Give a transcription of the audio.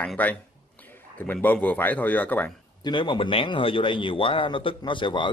Nặng tay thì mình bơm vừa phải thôi các bạn, chứ nếu mà mình nén hơi vô đây nhiều quá nó tức nó sẽ vỡ.